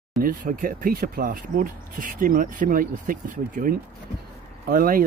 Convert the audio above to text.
Is I get a piece of plasterboard to simulate the thickness of a joint. I lay